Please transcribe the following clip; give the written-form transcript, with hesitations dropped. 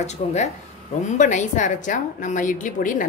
அரைச்சிக்கோங்க. ரொம்ப நைஸாக அரைச்சா நம்ம இட்லி பொடி.